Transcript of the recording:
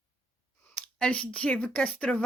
Ale się dzisiaj wykastrowałam.